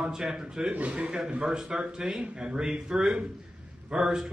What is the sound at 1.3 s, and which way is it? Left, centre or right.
A man's voice, right.